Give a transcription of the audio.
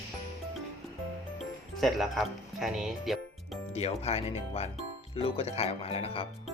เสร็จแล้วครับ แค่นี้เดี๋ยวภายใน 1 วัน ลูกก็จะถ่ายออกมาแล้วนะครับ